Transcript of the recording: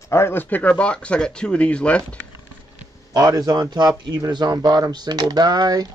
All right, let's pick our box. I got two of these left. Odd is on top, even is on bottom, single die.